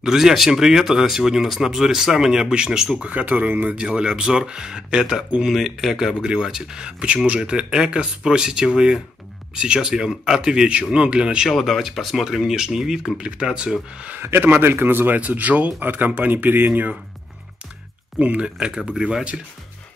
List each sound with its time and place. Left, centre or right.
0.0 s speech: centre
3.1 s speech: right
3.7 s speech: centre
11.4 s speech: centre
14.2 s speech: right
18.2 s speech: centre